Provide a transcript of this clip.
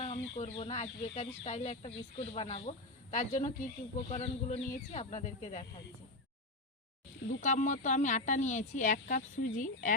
আমি করব না, আজ বেকারি স্টাইলে একটা বিস্কুট বানাবো। তার জন্য কি কি উপকরণগুলো নিয়েছি আপনাদেরকে দেখাচ্ছি। 2 কাপ মতো আমি আটা নিয়েছি, 1 কাপ সুজি, 1